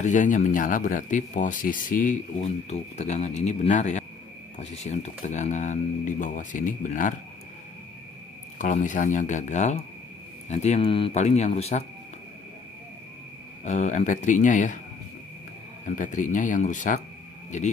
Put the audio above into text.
Chargernya menyala berarti posisi untuk tegangan ini benar ya. Posisi untuk tegangan di bawah sini benar. Kalau misalnya gagal, nanti yang paling yang rusak MP3-nya ya. MP3-nya yang rusak. Jadi